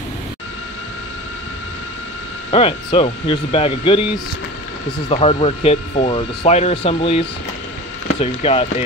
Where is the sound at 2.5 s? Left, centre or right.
Centre.